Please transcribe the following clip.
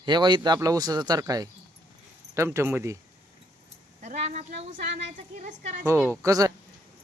हे बघा, इथं आपला ऊसाचा चरखा आहे टमटममध्ये. रानातला ऊस आणायचा की रस करायचा? हो, कसं?